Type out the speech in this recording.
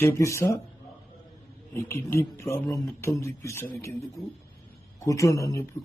చేపిస్తా, నీ kidney problem మొత్తం తీపిస్తా, నీకు ఎందుకు కూర్చోండి అని చెప్పి.